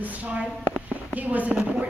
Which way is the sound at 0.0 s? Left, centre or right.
Right.